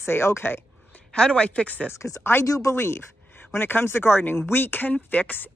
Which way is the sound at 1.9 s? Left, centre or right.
Left.